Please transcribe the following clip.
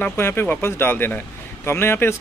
आपको यहाँ पे वापस डाल देना है। तो हमने यहाँ पे।